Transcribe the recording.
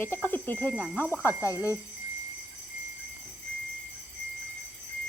จักเขาสิติดเฮ็ดหยัง เฮาบ่เข้าใจเลย